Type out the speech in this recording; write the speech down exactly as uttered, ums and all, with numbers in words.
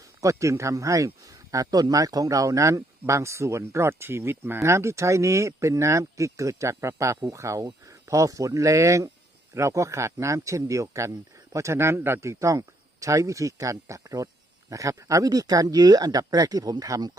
ก็จึงทำให้ต้นไม้ของเรานั้นบางส่วนรอดชีวิตมา น้ำที่ใช้นี้เป็นน้ำที่เกิดจากประปาภูเขา พอฝนแล้งเราก็ขาดน้ำเช่นเดียวกัน เพราะฉะนั้นเราจึงต้องใช้วิธีการตักรถนะครับวิธีการยื้ออันดับแรกที่ผมทำ